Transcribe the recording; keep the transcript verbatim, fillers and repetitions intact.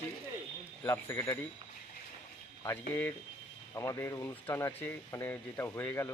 Club secretary. আজকের আমাদের অনুষ্ঠান আছে, মানে যেটা হয়ে গেল।